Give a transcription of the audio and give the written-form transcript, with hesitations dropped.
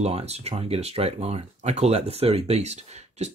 Lines to try and get a straight line. I call that the furry beast. Just